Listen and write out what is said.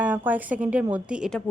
কয়েক সেকেন্ডের মধ্যেই এটা।